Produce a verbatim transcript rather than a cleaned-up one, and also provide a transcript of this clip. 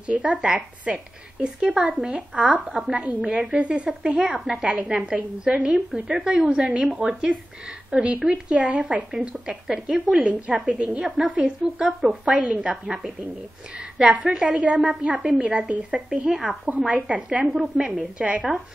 दीजिएगा, that's it. इसके बाद में आप अपना ईमेल एड्रेस दे सकते हैं, अपना टेलीग्राम का यूज़र नेम, ट्विटर का यूज़र नेम और जिस रीट्वीट किया है फाइव फ्रेंड्स को टैग करके वो लिंक यहाँ पे देंगे। अपना फेसबुक का प्रोफाइल लिंक आप यहाँ पे देंगे। रेफरल टेलीग्राम आप यहाँ पे मेरा दे सकते हैं, आपको हमारे टेलीग्राम ग्रुप में मिल जाएगा।